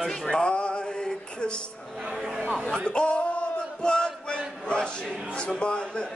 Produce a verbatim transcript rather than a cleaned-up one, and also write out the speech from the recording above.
I kissed her, and all the blood went rushing to my lips.